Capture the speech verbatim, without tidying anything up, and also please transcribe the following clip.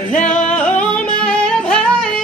Now I hold my head up high.